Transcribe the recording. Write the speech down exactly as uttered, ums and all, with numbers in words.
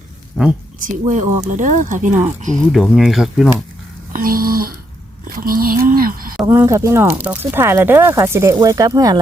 เอ้า สิอวยออกแล้วเด้อค่ะพี่น้อง อู้ดอกใหญ่ครับพี่น้อง นี่ดอกใหญ่ๆงามๆค่ะดอกหนึงค่ะพี่น้องดอกสุดท้ายแล้วเด้อค่ะสิได้อวยกลับเฮือน